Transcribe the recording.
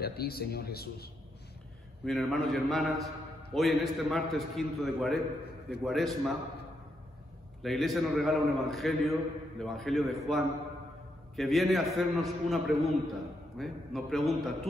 A ti, Señor Jesús. Bien, hermanos y hermanas, hoy en este martes quinto de Cuaresma, la Iglesia nos regala un evangelio, el Evangelio de Juan, que viene a hacernos una pregunta, ¿eh? Nos pregunta: ¿tú